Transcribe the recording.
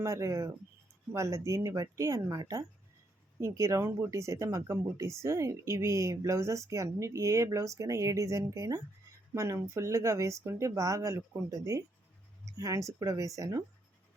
వాళ్ళ దీన్ని బట్టి అన్నమాట. ఇంక రౌండ్ బూటీస్ అయితే మగ్గం బూటీస్. ఇవి బ్లౌజెస్కి అన్ని ఏ బ్లౌజ్కైనా ఏ డిజైన్కైనా మనం ఫుల్గా వేసుకుంటే బాగా లుక్ ఉంటుంది. హ్యాండ్స్కి కూడా వేశాను.